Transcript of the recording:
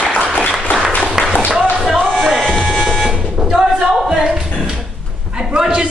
Door's open! Door's open! I brought you